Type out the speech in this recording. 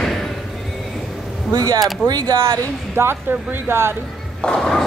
We got Bree Gotti, Dr. Bree Gotti.